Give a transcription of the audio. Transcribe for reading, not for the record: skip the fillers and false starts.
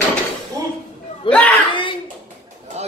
Good.